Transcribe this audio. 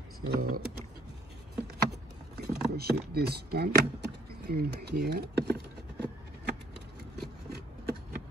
So push it this one in here.